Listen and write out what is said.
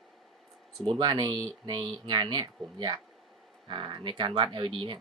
สมมุติว่าในงานเนี้ยผมอยาก ในการวัด LED เนี่ย